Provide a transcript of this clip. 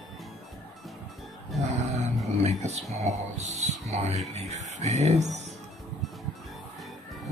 And we'll make a small smiley face.